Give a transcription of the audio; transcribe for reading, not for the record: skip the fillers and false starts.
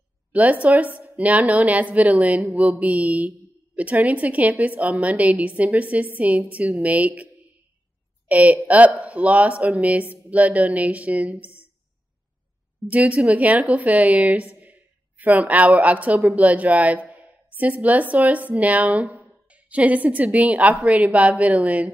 Blood Source, now known as Vitalin, will be returning to campus on Monday, December 16th to make a up, loss, or miss blood donations due to mechanical failures from our October blood drive. Since Blood Source now transitioned to being operated by Vitalin,